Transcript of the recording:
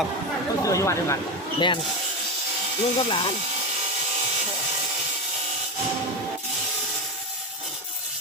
คนเสืออยู่วัดเดียวกัน แม่น ลุงกับหลาน